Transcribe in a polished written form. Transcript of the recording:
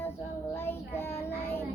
صليت على.